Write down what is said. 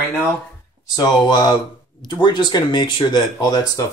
Right now. So we're just going to make sure that all that stuff